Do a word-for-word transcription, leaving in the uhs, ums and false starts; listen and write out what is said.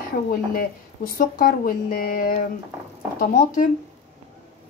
والسكر والطماطم.